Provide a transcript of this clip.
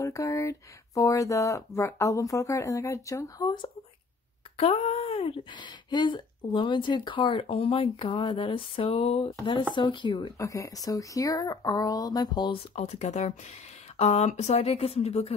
Card for the album photo card, and I got Jongho's. Oh my god, his limited card. Oh my god, that is so cute. Okay, so here are all my polls all together. So I did get some duplicate.